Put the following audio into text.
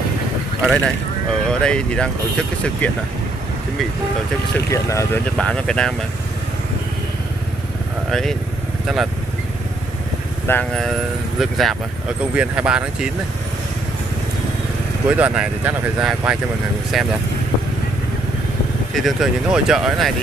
Ở đây này, ở đây thì đang tổ chức cái sự kiện này, chuẩn bị tổ chức cái sự kiện giữa Nhật Bản và Việt Nam mà. Ấy, chắc là đang dựng rạp ở công viên 23 tháng 9 này. Cuối tuần này thì chắc là phải ra quay cho mọi người cùng xem rồi. Thì thường thường những cái hội chợ này thì.